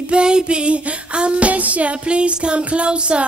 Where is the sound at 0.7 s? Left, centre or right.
Right.